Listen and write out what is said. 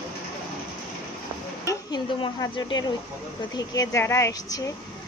হিন্দু মহাজোটের ঐক্য থেকে যারা এসছে।